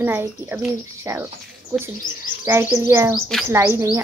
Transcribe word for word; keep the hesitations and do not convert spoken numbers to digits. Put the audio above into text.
बनाएगी। अभी कुछ चाय के लिए कुछ लाई नहीं है।